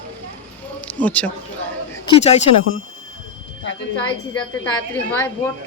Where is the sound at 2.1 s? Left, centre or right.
Centre.